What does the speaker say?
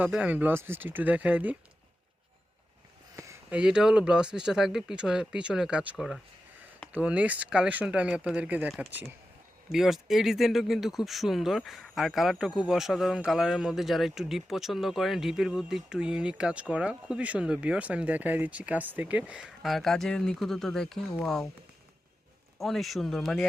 হবে। আমি ব্লাউজ পিসটা একটু দেখাই দিই। এই যেটা হলো ব্লাউজ পিসটা থাকবে পিছনে পিছনে কাজ করা। তো নেক্সট কালেকশনটা আমি আপনাদেরকে দেখাচ্ছি। ভিউয়ার্স, এই ডিজাইনটাও কিন্তু খুব সুন্দর আর কালারটা খুব অসাধারণ। কালারের মধ্যে যারা একটু ডিপ পছন্দ করেন, ডিপের মধ্যে একটু ইউনিক কাজ করা খুবই সুন্দর। ভিউয়ার্স, আমি দেখাই দিচ্ছি কাছ থেকে। আর কাজের নিখুঁততা দেখেন, ওয়াও, অনেক সুন্দর, মানে।